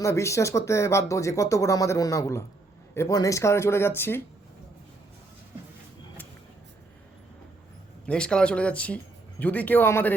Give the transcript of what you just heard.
বিশ্বাস করতে বাধ্য যে কত বড় আমাদের ওড়নাগুলো। এরপর নেক্সট কালারে চলে যাচ্ছি, নেক্সট কালারে চলে যাচ্ছি। যদি কেউ আমাদের